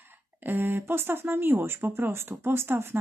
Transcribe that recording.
Postaw na miłość, po prostu. Postaw na